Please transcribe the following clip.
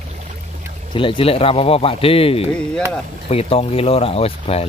Cilik-cilik ra apa-apa, Pak D. Iyalah. 7 kilo rak wis bali.